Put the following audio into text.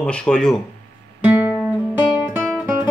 Μοσχολιού.